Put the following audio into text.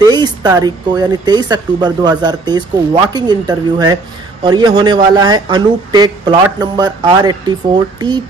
23 तारीख को यानी 23 अक्टूबर 2023 को वॉकिंग इंटरव्यू है और ये होने वाला है Anoop take, plot number R84 T।